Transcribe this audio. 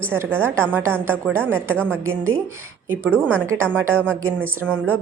చూసారు కదా, టమాటా అంతా కూడా మెత్తగా మగ్గింది. ఇప్పుడు మనకి టమాటా మగ్గిన మిశ్రమంలో